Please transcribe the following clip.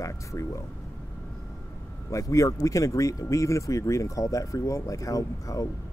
Fact free will? Like we can agree, even if we agreed and called that free will, like how